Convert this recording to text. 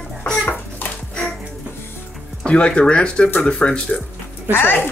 Do you like the ranch dip or the French dip? I like